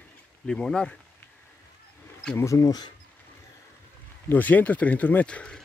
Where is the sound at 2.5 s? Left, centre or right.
Left.